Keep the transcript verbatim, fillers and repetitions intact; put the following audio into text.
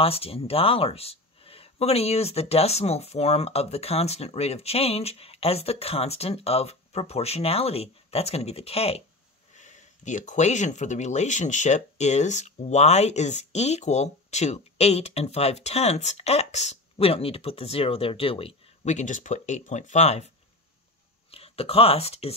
Cost in dollars. We're going to use the decimal form of the constant rate of change as the constant of proportionality. That's going to be the K. The equation for the relationship is y is equal to eight and five tenths x. We don't need to put the zero there, do we? We can just put eight point five. The cost is